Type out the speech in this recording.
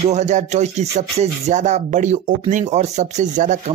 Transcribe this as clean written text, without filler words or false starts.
2024 की सबसे ज्यादा बड़ी ओपनिंग और सबसे ज्यादा।